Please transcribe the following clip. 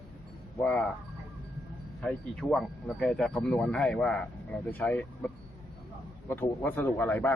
ว่า ใช้กี่ช่วง แล้วแกจะคำนวณให้ว่าเราจะใช้ วัสดุอะไรบ้าง